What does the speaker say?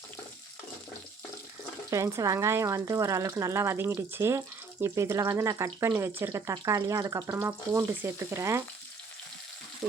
Friends, வெங்காயம் வந்து ஓரளவுக்கு நல்லா வதங்கிடுச்சு. இப்போ இதில் வந்து நான் கட் பண்ணி வச்சுருக்க தக்காளியும் அதுக்கப்புறமா பூண்டு சேர்த்துக்கிறேன்.